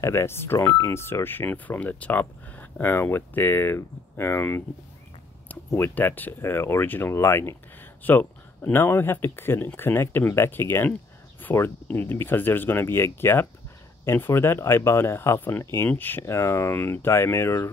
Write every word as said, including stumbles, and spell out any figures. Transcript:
have a strong insertion from the top uh, with the um, with that uh, original lining. So now I have to con connect them back again for because there's gonna be a gap, and for that I bought a half an inch um, diameter.